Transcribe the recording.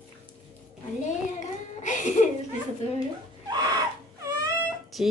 Olha, Pensou.